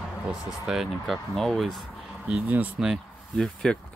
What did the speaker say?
Вот состояние как новый. Единственный дефект.